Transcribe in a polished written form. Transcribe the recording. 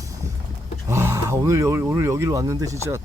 아, 오늘 여기로 왔는데 진짜.